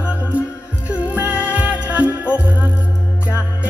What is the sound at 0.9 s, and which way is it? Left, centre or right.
Music, right.